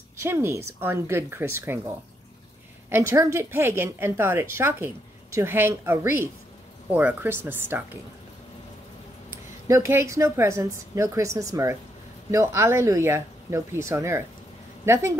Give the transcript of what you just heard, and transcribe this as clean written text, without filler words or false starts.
Chimneys on good Kris Kringle, and termed it pagan and thought it shocking to hang a wreath or a Christmas stocking. No cakes, no presents, no Christmas mirth, no alleluia, no peace on earth. Nothing.